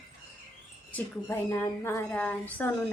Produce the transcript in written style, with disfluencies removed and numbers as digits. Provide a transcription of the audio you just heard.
ચીકુભાઈના, મારા, સોનુના.